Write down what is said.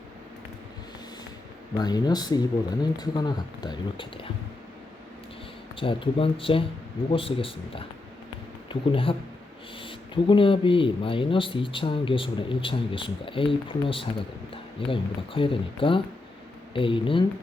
마이너스 2보다는 크거나 같다. 이렇게 돼요. 자, 두 번째 요거 쓰겠습니다. 두 근의 합. 두 근의 합이 마이너스 2차항 계수분의 1차항 계수니까 a 플러스 4가 됩니다. 얘가 0보다 커야 되니까 a는